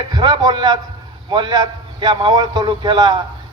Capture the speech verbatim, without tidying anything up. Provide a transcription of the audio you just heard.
खरं बोलण्यात बोलण्यात या मावळ तालुक्याला.